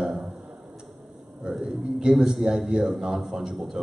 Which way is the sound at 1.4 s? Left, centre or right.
Centre.